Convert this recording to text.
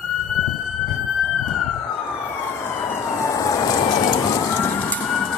(no speech)